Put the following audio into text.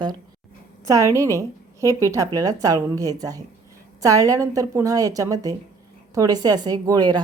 तर चाळणीने हे पीठ आपल्याला चाळून घ्यायचं आहे. चाळल्यानंतर पुन्हा याच्यामध्ये थोडेसे असे गोळे राहतात.